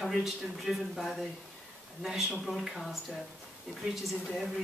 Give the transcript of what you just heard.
Encouraged and driven by the national broadcaster, it reaches into every